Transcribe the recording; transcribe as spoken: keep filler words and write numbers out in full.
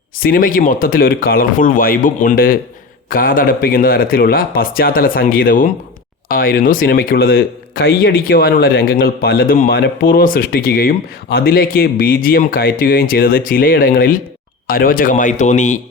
സിനിമയ്ക്ക് മൊത്തത്തിൽ ഒരു കളർഫുൾ വൈബും ഉണ്ട്. കാതടപ്പിക്കുന്ന തരത്തിലുള്ള പശ്ചാത്തല സംഗീതവും ആയിരുന്നു സിനിമയ്ക്കുള്ളത്. കൈയടിക്കുവാനുള്ള രംഗങ്ങൾ പലതും മനഃപൂർവ്വം സൃഷ്ടിക്കുകയും അതിലേക്ക് B G M കയറ്റുകയും ചെയ്തത് ചിലയിടങ്ങളിൽ അരോചകമായി തോന്നി.